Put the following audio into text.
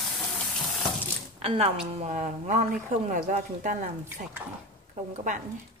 Ăn lòng ngon hay không là do chúng ta làm sạch không các bạn nhé.